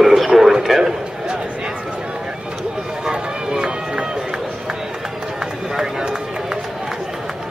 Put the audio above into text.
To the scoring tent.